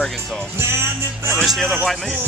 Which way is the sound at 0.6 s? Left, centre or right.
Right.